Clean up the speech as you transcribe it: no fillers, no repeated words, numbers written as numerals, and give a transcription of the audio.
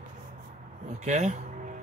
Okay.